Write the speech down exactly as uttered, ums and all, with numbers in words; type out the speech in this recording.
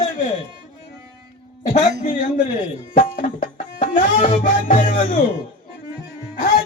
ಯಾಕೆ ಅಂದ್ರೆ ನಾವು ಬಂದಿರುವುದು. ಆ.